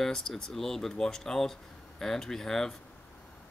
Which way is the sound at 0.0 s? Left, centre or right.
Centre.